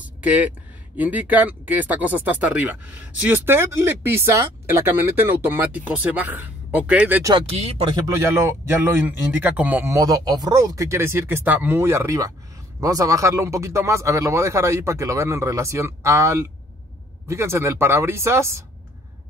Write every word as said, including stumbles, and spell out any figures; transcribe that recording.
Que indican que esta cosa está hasta arriba. Si usted le pisa, la camioneta en automático se baja. Ok, de hecho aquí, por ejemplo, ya lo, ya lo indica como modo off-road, que quiere decir que está muy arriba. Vamos a bajarlo un poquito más. A ver, lo voy a dejar ahí para que lo vean en relación al... Fíjense en el parabrisas.